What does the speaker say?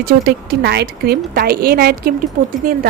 যেহেতু একটি night cream, তাই এই নাইট ক্রিমটি প্রতিদিন।